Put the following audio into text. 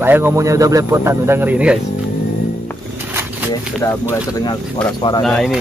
Saya ngomongnya udah belepotan, udah ngeri nih guys. Oke, sudah mulai terdengar suara-suara. Nah, ini.